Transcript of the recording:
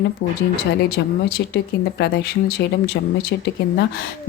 పూజించాలి. జమ్మి చెట్టు కింద ప్రదక్షిణలు చేయడం, జమ్మి చెట్టు కింద.